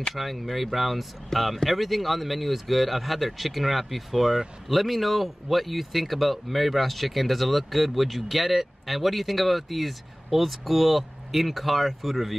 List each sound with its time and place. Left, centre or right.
0.1 s speech: centre